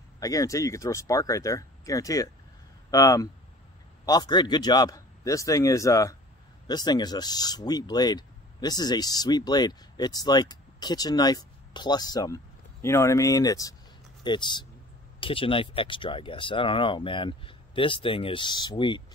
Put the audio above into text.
I guarantee you could throw spark right there. Guarantee it. Off-grid, good job. This thing is a sweet blade. This is a sweet blade. It's like kitchen knife plus some. You know what I mean? It's kitchen knife extra, I guess. I don't know, man. This thing is sweet.